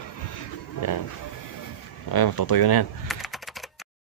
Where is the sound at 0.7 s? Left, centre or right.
Left.